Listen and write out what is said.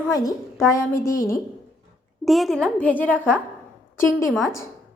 হয়নি, তাই আমি দিইনি। দিয়ে দিলাম ভেজে রাখা চিংড়ি মাছ।